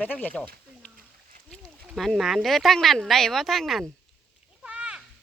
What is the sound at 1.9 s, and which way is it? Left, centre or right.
Speech, centre.